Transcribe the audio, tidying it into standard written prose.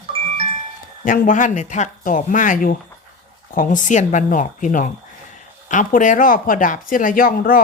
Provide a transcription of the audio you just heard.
ยังบ่ทันได้ทักตอบมาอยู่ ของเซียนบ้านนอกพี่น้อง เอาผู้ใดรอพอดาบเซียนระยองรอ